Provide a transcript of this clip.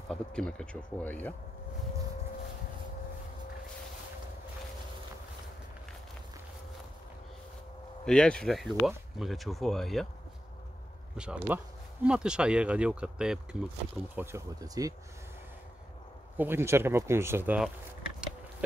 طابت كما كتشوفوا هي. هي الفلفله حلوة كما كتشوفوها هي ما شاء الله، ومطيشه هي غادية وكطيب كما قلت لكم خوتي وخواتاتي. وبغيت نشارك معكم الجرده.